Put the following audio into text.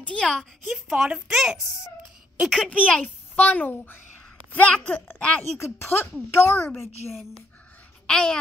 Idea, he thought of this. It could be a funnel that you could put garbage in.